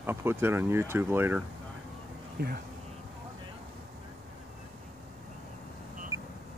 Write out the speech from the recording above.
I'll put that on YouTube later. Yeah.